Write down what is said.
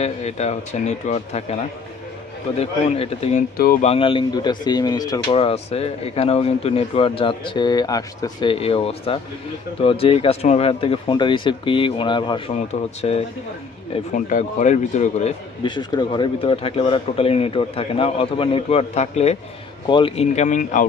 এটা হচ্ছে নেটওয়ার্ক থাকে না। তো দেখুন, এটাতে কিন্তু বাংলালিংক দুটা সিম ইনস্টল করা আছে, এখানেও কিন্তু নেটওয়ার্ক যাচ্ছে আসতেছে এই অবস্থা। তো যেই কাস্টমার ভাইয়ের থেকে ফোনটা রিসিভ করি, ওনার ভাষ্য মতো হচ্ছে এই ফোনটা ঘরের ভিতরে করে, বিশেষ করে ঘরের ভিতরে থাকলে পরে টোটালি নেটওয়ার্ক থাকে না, অথবা নেটওয়ার্ক থাকলে call incoming out.